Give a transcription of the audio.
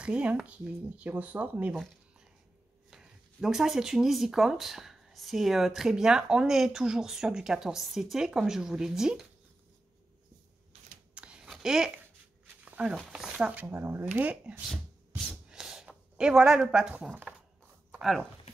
Trait, hein, qui ressort, mais bon. Donc ça, c'est une Easy Count. C'est très bien. On est toujours sur du 14 CT, comme je vous l'ai dit. Et alors, ça, on va l'enlever. Et voilà le patron. Alors,